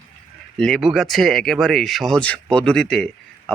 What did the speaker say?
লেবু গাছে একেবারেই সহজ পদ্ধতিতে।